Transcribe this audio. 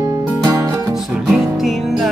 Sulitin.